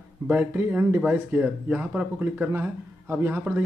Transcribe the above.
Battery and device care, यहाँ पर आपको क्लिक करना है। अब यहाँ पर देखिए।